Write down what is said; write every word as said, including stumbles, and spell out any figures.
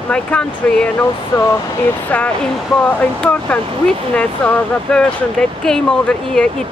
My country, and also it's an impo- important witness of a person that came over here.